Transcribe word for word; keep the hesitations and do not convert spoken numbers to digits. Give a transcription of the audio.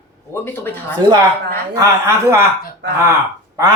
โอ้ยไม่ต้องไปถาม ซื้อป่ะ นะ อ่าอาซื้อป่ะอ่าป้า